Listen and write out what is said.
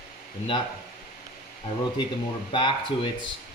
The nut. I rotate the motor back to its